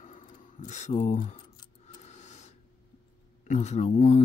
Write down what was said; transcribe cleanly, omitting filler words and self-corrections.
So nothing on 1.